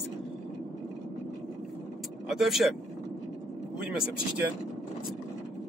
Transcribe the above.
A to je vše. Uvidíme se příště.